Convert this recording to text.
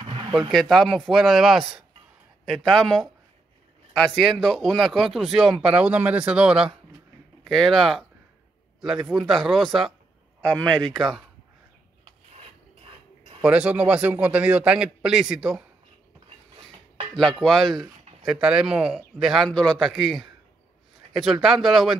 Porque estamos fuera de base. Estamos haciendo una construcción para una merecedora que era la difunta Rosa América. Por eso no va a ser un contenido tan explícito, la cual estaremos dejándolo hasta aquí, exhortando a la juventud.